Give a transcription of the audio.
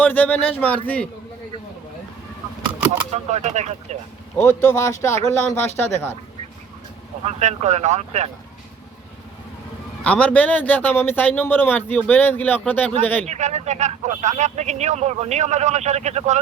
7# মারছি। অপশন কয়টা দেখাচ্ছে? ও তো ফার্স্টটা আগর লাগান ফার্স্টটা দেখার। অন সেন্ড করেন, অন সেন্ড। আমার ব্যালেন্স দেখতাম, আমি 4 নম্বরও মারছি, ও ব্যালেন্স গেলে একটা একটু দেখাইল। ব্যালেন্স দেখাবো, আমি আপনাকে নিয়ম বলবো, নিয়মের অনুসারে কিছু করার।